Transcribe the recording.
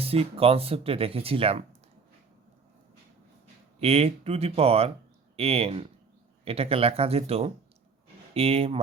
Basic কনসেপ্টে দেখেছিলাম, a to the power n এটাকে লেখা যেত এ।